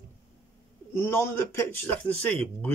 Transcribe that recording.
None of the pictures I can see